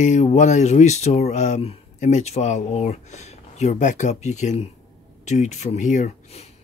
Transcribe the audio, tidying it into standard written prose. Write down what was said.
You want to restore image file or your backup, you can do it from here.